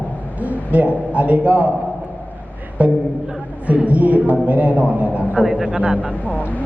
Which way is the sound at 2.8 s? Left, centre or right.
Right.